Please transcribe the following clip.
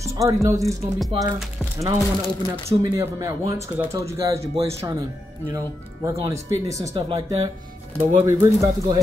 I already know these are gonna be fire, and I don't want to open up too many of them at once because I told you guys your boy's trying to, you know, work on his fitness and stuff like that. But what we're really about to go ahead